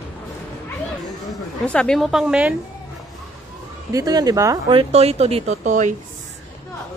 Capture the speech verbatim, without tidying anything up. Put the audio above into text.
Yung sabi mo pang men? Dito yan, di ba? Or toy to dito, toys.